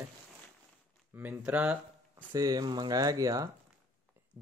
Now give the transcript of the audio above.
मिंत्रा से मंगाया गया।